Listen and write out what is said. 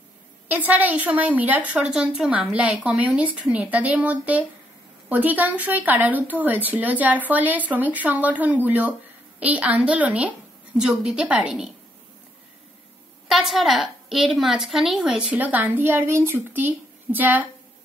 এছাড়া এই সময় মিরাট ষড়যন্ত্র মামলায় কমিউনিস্ট নেতাদের মধ্যে অধিকাংশই কারারুদ্ধ হয়েছিল, যার ফলে শ্রমিক সংগঠনগুলো এই আন্দোলনে যোগ দিতে পারেনি। তাছাড়া এর মাঝখানেই হয়েছিল গান্ধী আরউইন চুক্তি, যা